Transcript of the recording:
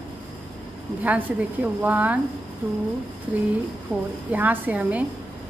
ध्यान से देखिए, 1 2 3 4, यहाँ से हमें।